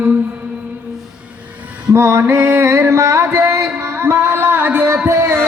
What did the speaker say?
মনের মাঝে মালা গেথে।